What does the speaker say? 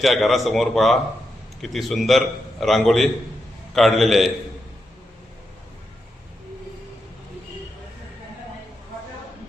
घरासमोर पहा किती सुंदर रांगोळी काढलेली आहे.